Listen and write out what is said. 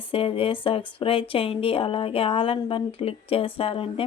Share చేసి subscribe చేయండి. అలాగే all and button click చేశారంటే.